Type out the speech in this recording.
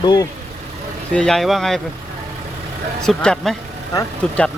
ดูเสี่ยใหญ่ว่าไง สุดจัดไหม ฮะ สุดจัด